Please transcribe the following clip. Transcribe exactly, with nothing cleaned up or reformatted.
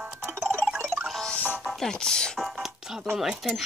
That's the problem I've been